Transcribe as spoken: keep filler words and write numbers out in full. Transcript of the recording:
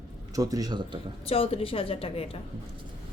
চৌত্রিশ হাজার টাকা। চৌত্রিশ হাজার টাকা এটা।